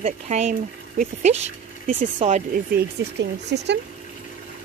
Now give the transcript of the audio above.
That came with the fish. This side is the existing system.